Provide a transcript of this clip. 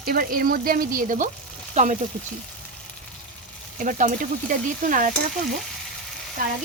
এবার এর মধ্যে আমি দিয়ে দেবো টমেটো কুচি। এবার টমেটো কুচিটা দিয়ে একটু নাড়াচাড়া করবো। তার আগে।